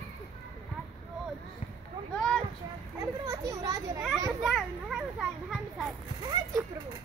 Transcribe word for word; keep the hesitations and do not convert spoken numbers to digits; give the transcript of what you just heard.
Doći. Ajde prvo ti uradio na Hajmo zajedno, hajmo zajedno, hajmo zajedno. Hajde ti prvo.